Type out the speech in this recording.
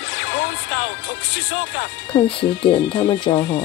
看10点，他们狡猾。